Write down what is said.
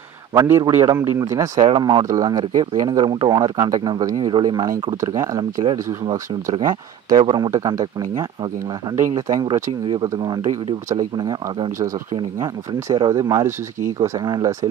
வண்டி இருக்கக்கூடிய இடம் அப்படின்னு பார்த்தீங்கன்னா சேலம் மாவட்டத்தில் தாங்க இருக்குது. வேணுங்கிற மட்டும் owner contact number பார்த்தீங்கன்னா வீடியோலேயே மேலேயும் கொடுத்துருக்கேன். அது கீழே டிஸ்கிரிப்ஷன் பாக்ஸ் கொடுத்துருக்கேன். தேவைப்படுற மட்டும் கான்டாக்ட் பண்ணிங்க. ஓகேங்களா? நன்றிங்களே. Thank for வாட்சிங். வீடியோ பார்த்துக்கோங்க. நன்றி. வீடியோ பிடிச்சா லைக் பண்ணுங்கள். மறக்காம வீடியோ சப்ஸ்கிரைப் பண்ணிக்கங்க. உங்கள் ஃப்ரெண்ட்ஸ் யாராவது Maruti Suzuki Eeco second handle sale.